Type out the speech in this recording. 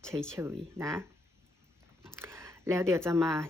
เฉยๆนะ แล้วเดี๋ยวจะมา